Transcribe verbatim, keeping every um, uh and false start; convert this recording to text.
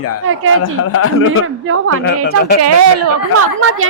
အဲကဲကြည့်မင်းမပြောပါနဲ့ကြောက်တယ်လို့အခုမှအခုမှပြန်။